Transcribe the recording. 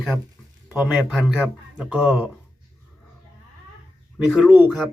ครับพ่อแม่พันธุ์ครับ แล้วก็ นี่คือลูกครับ